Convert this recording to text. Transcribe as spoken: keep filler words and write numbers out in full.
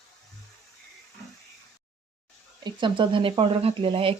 एक चमचा धने पावडर घातलेला आहे. एक.